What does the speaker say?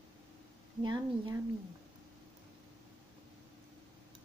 Yummy, yummy.